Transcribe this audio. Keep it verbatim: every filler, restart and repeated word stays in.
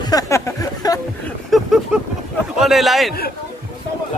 Wala lain.